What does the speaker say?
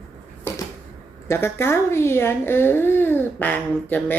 แล้วก็9เหรียญเออ ปังจะแม่